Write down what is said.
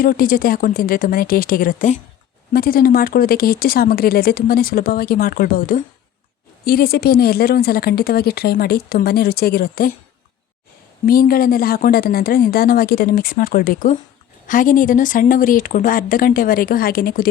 ರೊಟ್ಟಿ ಜೊತೆ ಹಾಕೊಂಡು ತಿಂದರೆ ತುಂಬಾ ಟೇಸ್ಟಿಯಾಗಿರುತ್ತೆ. ಮತ್ತು ಇದನ್ನು ಮಾಡ್ಕೊಳ್ಳೋದಕ್ಕೆ ಹೆಚ್ಚು ಸಾಮಗ್ರಿ ಇಲ್ಲದೆ ತುಂಬಾ ಸುಲಭವಾಗಿ ಮಾಡ್ಕೊಳ್ಬಹುದು. ಈ ರೆಸಿಪಿಯನ್ನು ಎಲ್ಲರೂ ಒಂದ್ಸಲ ಖಂಡಿತವಾಗಿ ಟ್ರೈ ಮಾಡಿ, ತುಂಬಾ ರುಚಿಯಾಗಿರುತ್ತೆ. ಮೀನುಗಳನ್ನೆಲ್ಲ ಹಾಕೊಂಡಾದ ನಂತರ ನಿಧಾನವಾಗಿ ಇದನ್ನು ಮಿಕ್ಸ್ ಮಾಡ್ಕೊಳ್ಬೇಕು. ಹಾಗೆಯೇ ಇದನ್ನು ಸಣ್ಣ ಉರಿ ಇಟ್ಕೊಂಡು ಅರ್ಧ ಗಂಟೆವರೆಗೂ ಹಾಗೆಯೇ ಕುದಿ.